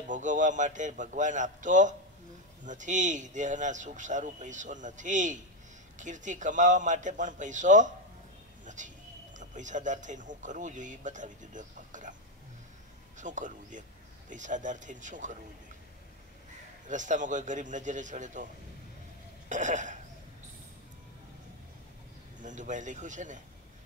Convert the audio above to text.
ભોગવવા માટે ભગવાન આપતો નથી. દેહના સુખ સારું પૈસો નથી. કીર્તિ કમાવા માટે પણ પૈસો નથી. પૈસાદાર થઈને શું કરવું જોઈએ એ બતાવી દીધું એક ફકરા. શું કરવું જોઈએ પૈસાદાર થઈને? શું કરવું જોઈએ? રસ્તામાં કોઈ ગરીબ નજરે ચડે તો, નંદુભાઈ લખ્યું છે ને.